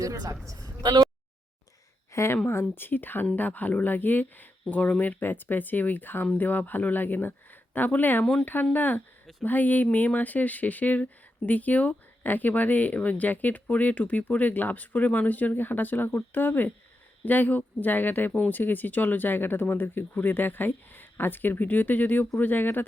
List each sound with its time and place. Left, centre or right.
0.0 s a man's voice: right
2.1 s speech: left
8.2 s speech: centre
8.7 s speech: left